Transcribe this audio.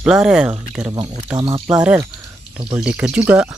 Plarail, gerbang utama Plarail, double decker juga.